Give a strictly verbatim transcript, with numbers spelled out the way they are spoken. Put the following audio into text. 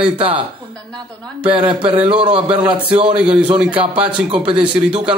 Per, per le loro aberrazioni che sono incapaci, incompetenti, si riducano.